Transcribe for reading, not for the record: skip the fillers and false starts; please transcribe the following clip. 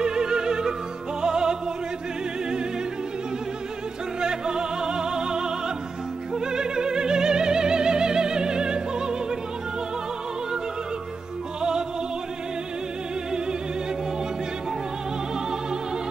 A porté le trépas, que nul ton amante a volé dans tes bras.